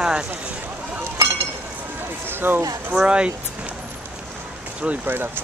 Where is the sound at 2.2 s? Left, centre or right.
Right.